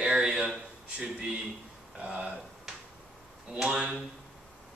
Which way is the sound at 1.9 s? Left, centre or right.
Right.